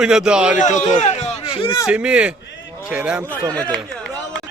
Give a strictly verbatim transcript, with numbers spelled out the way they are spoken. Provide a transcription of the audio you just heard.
Oynadı, harika top. Şimdi Semih. Kerem tutamadı.